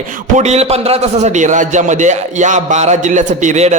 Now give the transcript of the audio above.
पुढील 15 तासासाठी राज्यामध्ये या 12 जिल्ह्यासाठी रेड.